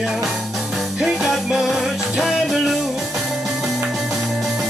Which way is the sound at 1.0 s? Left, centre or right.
Centre.